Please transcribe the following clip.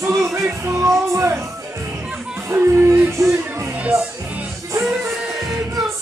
Absolutely flawless.